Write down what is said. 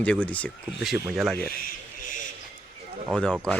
যেগু দিছে, খুব বেশি মজা লাগে। ও দেখউক্কা।